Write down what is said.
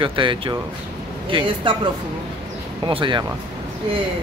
Este hecho? ¿Quién? Está prófugo. ¿Cómo se llama?